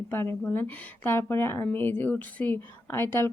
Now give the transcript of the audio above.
পারে বলেন। তারপরে আমি এই যে উঠছি আয়াতুল।